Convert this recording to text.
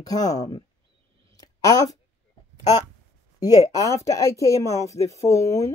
Com. After I came off the phone.